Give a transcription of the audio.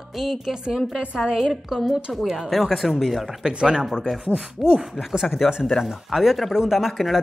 Y que siempre se ha de ir con mucho cuidado. Tenemos que hacer un video al respecto, Ana, porque uf, las cosas que te vas enterando. Había otra pregunta más que no la